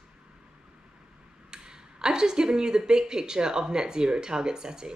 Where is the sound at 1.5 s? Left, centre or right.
Centre.